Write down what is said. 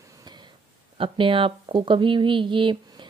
अपने आप को कभी भी ये।